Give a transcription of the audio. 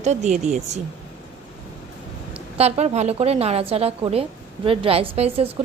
দিয়ে দিয়েছি। তারপর ভালো করে নাড়াচাড়া করে ড্রাই স্পাইসেসগুলো।